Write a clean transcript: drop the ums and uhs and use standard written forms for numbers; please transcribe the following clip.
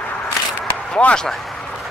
Можно.